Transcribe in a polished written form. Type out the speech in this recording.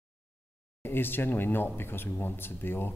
It is generally not because we want to be.